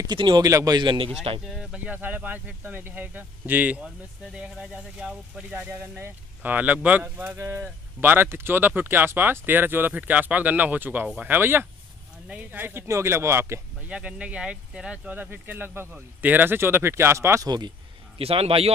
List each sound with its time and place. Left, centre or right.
0.0 s speech: right
0.5 s a man's voice: right
0.7 s a man's voice: right
1.1 s speech: centre
1.9 s speech: right
4.9 s speech: centre; by 13.6 s right
13.8 s speech: centre; by 17.4 s right
17.4 s speech: right